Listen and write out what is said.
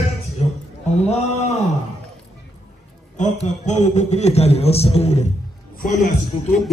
Allah. Ọkàn kọ́ gbogbo kiri ìkàlẹ̀ ọ̀sánwó rẹ̀ fọ́lù àsìkò tó.